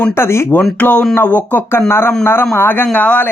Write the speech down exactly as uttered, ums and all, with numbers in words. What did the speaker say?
ఉంటది. ఒంట్లో ఉన్న ఒక్కొక్క నరం నరం ఆగం కావాలి.